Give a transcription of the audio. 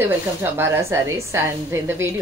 Welcome to Ambara Sarees. And இந்த video